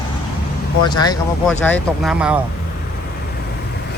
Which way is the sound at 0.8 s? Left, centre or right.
Centre.